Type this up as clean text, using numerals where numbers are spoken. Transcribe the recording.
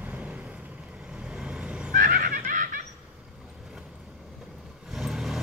(no speech)